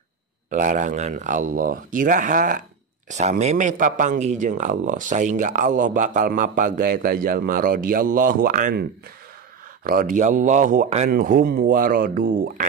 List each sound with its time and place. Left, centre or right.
0.5 s speech: right
9.8 s speech: right